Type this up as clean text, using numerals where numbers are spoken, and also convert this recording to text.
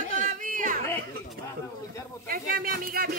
Todavía. Es que mi amiga.